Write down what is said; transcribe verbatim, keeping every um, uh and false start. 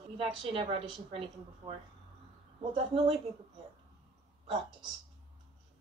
We've actually never auditioned for anything before. We'll definitely be prepared. Practice.